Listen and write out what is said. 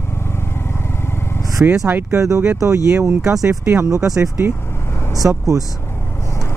Face hide कर दोगे तो ये उनका सेफ्टी, हम लोग का सेफ्टी, सब खुश।